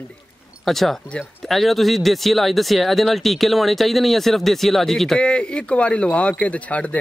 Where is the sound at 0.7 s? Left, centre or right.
Centre.